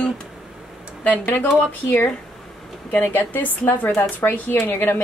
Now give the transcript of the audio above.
Then you're gonna go up here, you're gonna get this lever that's right here, and you're gonna